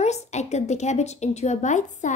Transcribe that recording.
First, I cut the cabbage into a bite-sized.